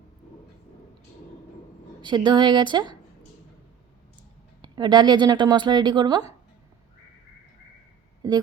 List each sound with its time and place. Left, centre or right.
2.0 s speech: centre
4.6 s speech: centre